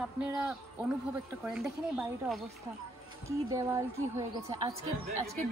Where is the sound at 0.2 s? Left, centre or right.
Centre.